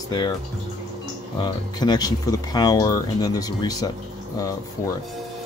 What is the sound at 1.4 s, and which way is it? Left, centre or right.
Speech, centre.